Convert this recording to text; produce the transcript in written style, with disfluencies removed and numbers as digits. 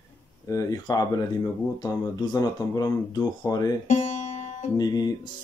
Îqaa beledî me got tam dozana tembûra min do xwarê nîvî.